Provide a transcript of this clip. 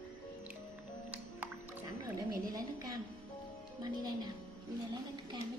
Sẵn rồi, để mẹ đi lấy nước cam. Mang đi đây nè, đi đây lấy nước cam.